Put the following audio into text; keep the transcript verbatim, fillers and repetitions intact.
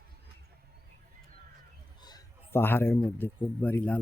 পাহাড়ের মধ্যে কোটবাড়ি লাল।